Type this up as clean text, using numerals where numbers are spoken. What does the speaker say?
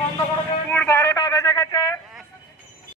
দুপুর 12টা বেজে গেছে।